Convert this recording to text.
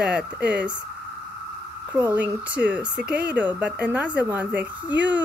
That is crawling to Cicada, but another one, the huge.